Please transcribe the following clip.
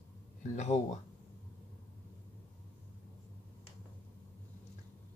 اللي هو.